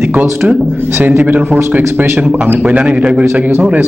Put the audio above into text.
Equals to centripetal फोर्सको expression हामीले पहिला नै डिराइभ गरिसकेको छौँ र।